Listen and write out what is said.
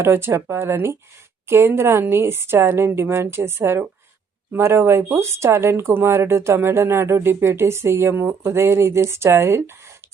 చెప్పాలని కేంద్రాన్ని స్టాలిన్ డిమాండ్ చేశారు. మరోవైపు స్టాలిన్ కుమారుడు తమిళనాడు డిప్యూటీ సీఎం ఉదయనిధి స్టాలిన్.